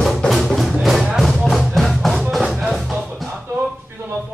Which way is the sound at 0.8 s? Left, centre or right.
Centre.